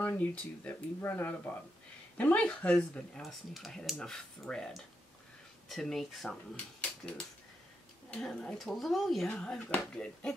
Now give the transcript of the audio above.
On YouTube that we run out of bobbin. And my husband asked me if I had enough thread to make something. And I told him, oh yeah, I've got good.